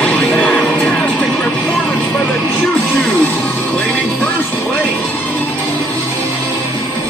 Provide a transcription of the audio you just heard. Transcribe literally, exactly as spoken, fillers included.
Fantastic performance by the Choo-Choos, claiming first place.